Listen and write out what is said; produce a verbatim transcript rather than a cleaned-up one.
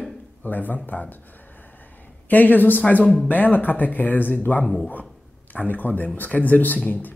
levantado. E aí Jesus faz uma bela catequese do amor a Nicodemos. Quer dizer o seguinte: